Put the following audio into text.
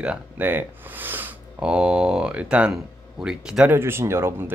네. 일단 우리 기다려주신 여러분들.